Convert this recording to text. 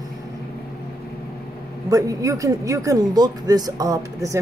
But you can look this up, this